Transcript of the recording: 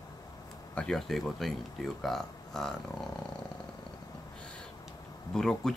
芦屋整骨院っていうか、ブロック。